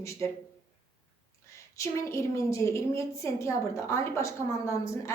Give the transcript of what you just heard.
Etmişdir. 2020-ci il 27 sentyabrda Ali Baş Komandanımızın.